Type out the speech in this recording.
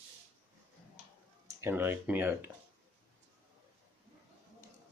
Enlight me heart.